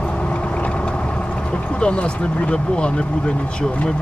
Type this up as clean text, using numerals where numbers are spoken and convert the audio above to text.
Покуда в нас не буде Бога, не буде нічого. Ми